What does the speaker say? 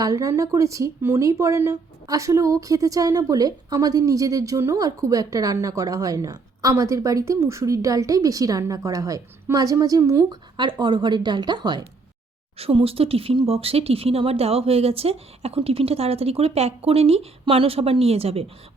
ডাল রান্না করেছি মনেই পড়ে না। আসলে ও খেতে চায় না বলে আমাদের নিজেদের জন্য আর খুব একটা রান্না করা হয় না। আমাদের বাড়িতে মুসুরির ডালটাই বেশি রান্না করা হয়, মাঝে মাঝে মুগ আর অড়হরের ডালটা হয়। সমস্ত টিফিন বক্সে টিফিন আমার দেওয়া হয়ে গেছে। এখন টিফিনটা তাড়াতাড়ি করে প্যাক করে নিই, মানুষ আবার নিয়ে যাবে।